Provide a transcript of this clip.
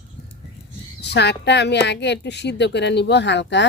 শাকটা আমি আগে একটু সিদ্ধ করে নিব হালকা।